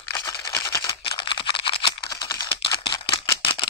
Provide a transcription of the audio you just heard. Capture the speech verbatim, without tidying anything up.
(no speech)